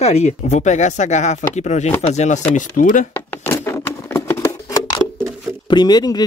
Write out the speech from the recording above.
Vou pegar essa garrafa aqui pra gente fazer a nossa mistura. Primeiro ingrediente.